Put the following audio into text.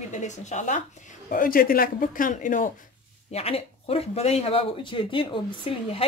Dhalaysa insha Allah. Waa ujeedin, laakiin burkan inuu yacni qurux badan yahay baaba ujeediin oo bisil yahay.